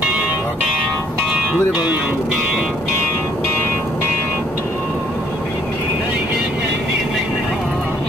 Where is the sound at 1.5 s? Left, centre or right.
Right.